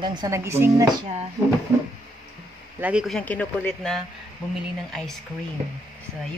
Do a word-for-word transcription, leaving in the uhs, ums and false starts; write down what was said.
Hanggang sa nagising na siya, lagi ko siyang kinukulit na bumili ng ice cream. So, ayun.